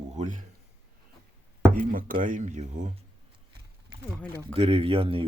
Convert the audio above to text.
Уголь і макаємо його Угольок. Дерев'яний.